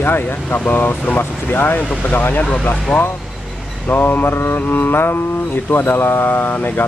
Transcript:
Ya, kabel strom masuk CDI untuk tegangannya 12 volt. Nomor 6 itu adalah negatif.